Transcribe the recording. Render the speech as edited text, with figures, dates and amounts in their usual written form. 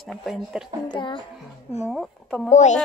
По интернету. Да. Ну, по-моему, Ой.